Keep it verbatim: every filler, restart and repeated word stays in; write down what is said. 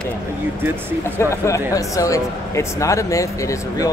Damage. You did see the structural damage. So, so it's, it's not a myth. It is a real.